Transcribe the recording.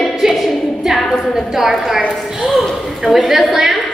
Magician who dabbles in the dark arts. And with this lamp,